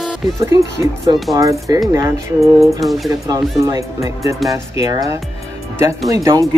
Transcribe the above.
It's looking cute so far. It's very natural. Kind of looks like I put on some like good mascara. Definitely don't get